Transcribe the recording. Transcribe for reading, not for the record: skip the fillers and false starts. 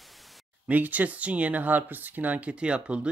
Mega Chest için yeni Harper skin anketi yapıldı.